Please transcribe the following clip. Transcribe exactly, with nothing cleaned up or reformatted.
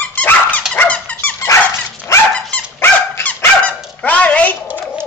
Riley!